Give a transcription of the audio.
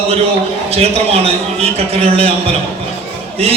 ഒരു ക്ഷേത്രമാണ് ഈ കക്കരയുള്ള അമ്പലം. ഈ